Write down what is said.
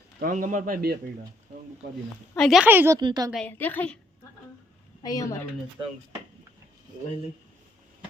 તંગ અમાર પાસે બે પડ્યા, તંગ ઉપાધિ નથી. અહીં દેખાય જો તને તંગ આયા દેખાય અહીં અમાર. તંગ લઈ લઈ.